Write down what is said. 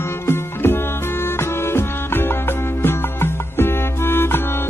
(no speech)